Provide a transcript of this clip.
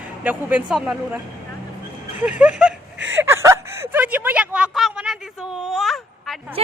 เดี๋ยวครูเป็นซ่อมนะลูกนะ ซูจิไม่อยากออกกล้องมานั่นติสู ใช